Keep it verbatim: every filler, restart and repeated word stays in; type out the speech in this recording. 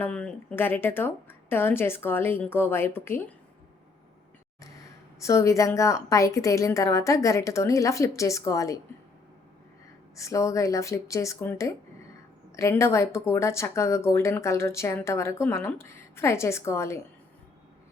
గరిటెతో టర్న్ చేసుకోవాలి ఇంకో వైపుకి. సో విధంగా పైకి తేలిన తర్వాత గరిటెతోని ఇలా ఫ్లిప్ చేసుకోవాలి. స్లోగా ఇలా ఫ్లిప్ చేసుకుంటే రెండో వైపు కూడా చక్కగా గోల్డెన్ కలర్ వచ్చేంత వరకు మనం ఫ్రై చేసుకోవాలి.